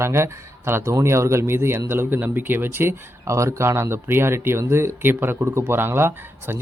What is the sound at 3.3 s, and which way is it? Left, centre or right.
Speech, right.